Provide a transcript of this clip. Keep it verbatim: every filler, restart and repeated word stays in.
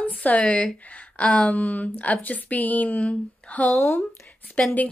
So um, I've just been home spending